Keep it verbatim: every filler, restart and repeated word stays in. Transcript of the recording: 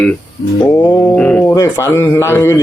โอ้ได้ฝันนั่งอยู่